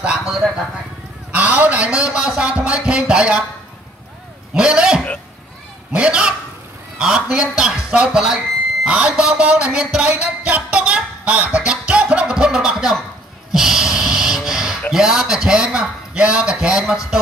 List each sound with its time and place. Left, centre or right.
0.0 s a sound: centre
1.3 s a man's voice: right
4.6 s a man's voice: centre
10.1 s music: right; by 12.9 s centre
13.5 s snort: centre
14.9 s a man's voice: centre